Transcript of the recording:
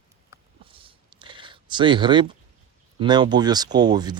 Цей гриб не обов'язково.